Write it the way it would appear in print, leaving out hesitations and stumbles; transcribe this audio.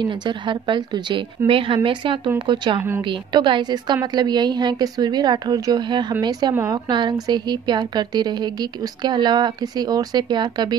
नजर हर पल तुझे, मैं हमेशा तुमको चाहूंगी। तो गाइस इसका मतलब यही है कि सुरभि राठौर जो है हमेशा मोहक नारंग से ही प्यार करती रहेगी, उसके अलावा किसी और से प्यार कभी।